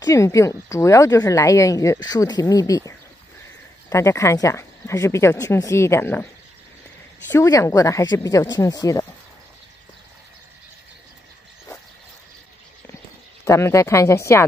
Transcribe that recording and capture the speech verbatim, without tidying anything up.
菌病主要就是来源于树体密闭。大家看一下，还是比较清晰一点的，修剪过的还是比较清晰的。咱们再看一下下。